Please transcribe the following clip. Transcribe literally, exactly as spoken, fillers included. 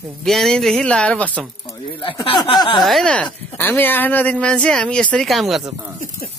बिहानैदेखि लगाएर बस्छौँ होइन। हामी आठ नौ दिन मान्छे, हामी यसरी काम गर्छौँ।